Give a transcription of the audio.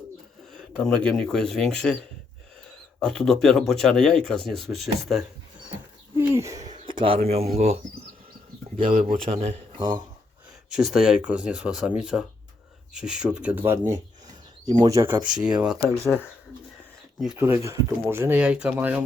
Tam na giemniku jest większy. A tu dopiero bociany jajka zniesły czyste. I karmią go. Białe bociany. O, czyste jajko zniesła samica. Czyściutkie, 2 dni. I młodziaka przyjęła. Także niektóre tu murzyny jajka mają.